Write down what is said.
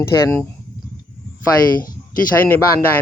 แทน ไฟที่ใช้ในบ้านได้